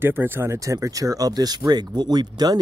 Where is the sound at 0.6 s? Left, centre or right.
Right.